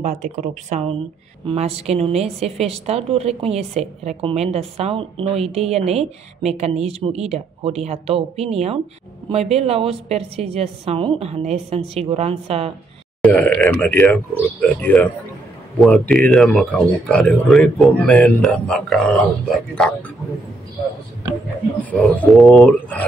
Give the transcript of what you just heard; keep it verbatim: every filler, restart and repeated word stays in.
Combate korrupsaun. Maske nune'e, Xefe Estadu rekoñese rekomendasaun no ideia ne'e mekanizmu ida hodi hato'o opiniaun, maibé la'ós persegisaun hanesan seguransa. Ema di'ak, dia buat ida maka ha'u hakarak rekomenda maka ba K A C. Favór,